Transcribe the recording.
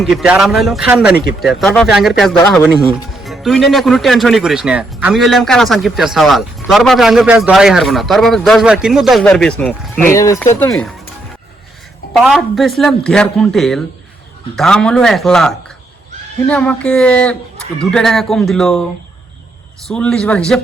কিপটে আর আমরা হইলাম খানদানি কিপটে। তোর বাপে আঙ্গের পেঁয়াজ ধরা হবে নিহি। তুই না কোনো টেনশনই করিস না, আমি হইলাম কালাসান কিপটার সওয়াল। তোর বাপে আঙ্গের পেঁয়াজ ধরাই হারবো না। তোর বাপে 10 বার কিনবো, 10 বার বেচবো। তুমি পাট বেচলাম 1.5 কুইন্টেল, দাম হলো 1 লাখ। এনে আমাকে 2টা টাকা কম দিল। 40 বার হিসাব।